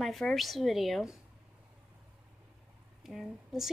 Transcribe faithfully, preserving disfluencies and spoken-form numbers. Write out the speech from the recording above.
My first video, and let's see.